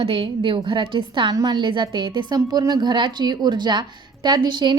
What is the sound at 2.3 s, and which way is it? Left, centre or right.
Speech, right.